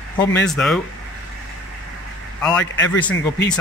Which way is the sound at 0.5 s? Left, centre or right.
Centre.